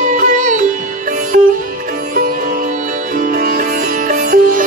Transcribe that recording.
(no speech)